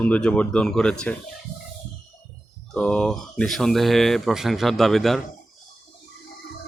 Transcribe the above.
সৌন্দর্য বর্ধন করেছে। তো নিঃসন্দেহে প্রশংসার দাবিদার।